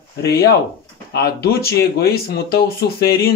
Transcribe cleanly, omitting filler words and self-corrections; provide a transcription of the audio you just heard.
Reiau, aduce egoismul tău suferință.